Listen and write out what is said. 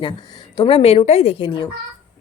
না, তোমরা মেনুটাই দেখে নিও।